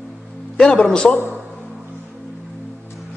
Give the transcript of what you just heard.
Yana bir misol.